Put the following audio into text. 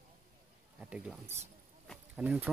At a glance. And in front.